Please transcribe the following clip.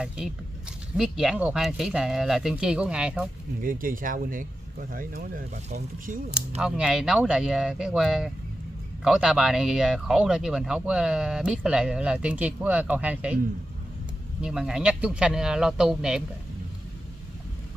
Chỉ biết giảng của hai sĩ là lời tiên tri của ngài thôi. Ừ, tiên tri sao huynh Hiển? Có thể nói cho bà con chút xíu. Không, ngài nói là cái qua cõi ta bà này khổ thôi chứ mình không có biết cái lời tiên tri của cầu hai sĩ. Nhưng mà ngài nhắc chúng sanh lo tu niệm.